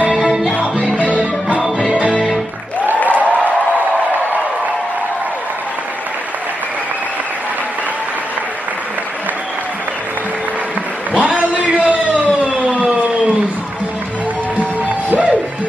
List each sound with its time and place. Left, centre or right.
0.0 s music: right
0.9 s music: left
1.9 s music: right
3.1 s a sound: right
11.1 s a sound: right
14.6 s music: right